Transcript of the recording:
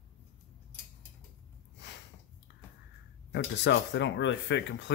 Note to self, they don't really fit completely.